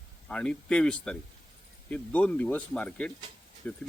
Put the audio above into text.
आणि 23 तारीख हे 2 दिवस मार्केट तेथील.